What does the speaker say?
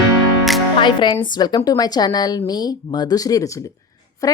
Hi friends, welcome to my channel me Madhushree రుచులు.